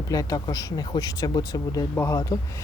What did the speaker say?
Купляти також не хочеться, бо це буде багато.